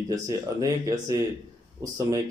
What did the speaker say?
जैसे अनेक ऐसे उस समय।